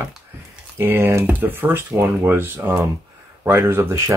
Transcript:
And the first one was Riders of the